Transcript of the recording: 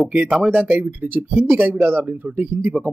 Okay, Tamil தான் கைவிட்டுடுச்சு, ஹிந்தி கைவிடாது அப்படின்னு சொல்லிட்டு ஹிந்தி பக்கம்.